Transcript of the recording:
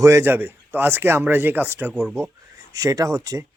হয়ে যাবে। তো আজকে আমরা যে কাজটা করব সেটা হচ্ছে